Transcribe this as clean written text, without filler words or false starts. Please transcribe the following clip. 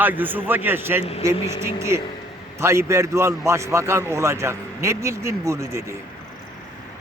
Yusuf Hoca, sen demiştin ki Tayyip Erdoğan başbakan olacak. Ne bildin bunu dedi.